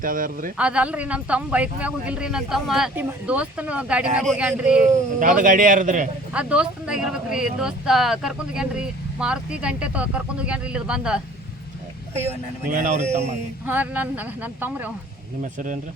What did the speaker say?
ಯಾವ್ದಾರ್ದ್ರಿ? ಅದಲ್ರಿ, ನಮ್ಮ ತಮ್ಮ ಬೈಕ್ ಮ್ಯಾಗ ಹೋಗಿಲ್ರಿ. ನನ್ನ ತಮ್ಮ ದೋಸ್ತನ ಗಾಡಿ ಮ್ಯಾಗ ಹೋಗ್ಯಾನ್ರಿ. ಯಾವ್ದು ಗಾಡಿ ಯಾರದ್ರಿ? ಆ ದೋಸ್ತಂದಾಗಿರ್ಬೇಕ್ರಿ. ದೋಸ್ತ ಕರ್ಕೊಂಡ್ ಹೋಗ್ಯಾನ್ರಿ. ಮಾರುತಿ ಗಂಟೆ ಕರ್ಕೊಂಡ್ ಹೋಗ್ಯಾನ್ರಿ ಇಲ್ಲಿ ಬಂದ. ನೀವೇನವ್ರಿ ತಮ್ಮ? ಹಾ ರೀ, ನನ್ನ ತಮ್ಮರಿ ಅವ. ನಿಮ್ಮ ಹೆಸರು ಏನ್ರಿ?